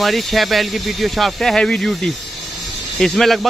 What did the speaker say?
हमारी 6 पैल की PTO shaft है, हैवी ड्यूटी। इसमें लगभग।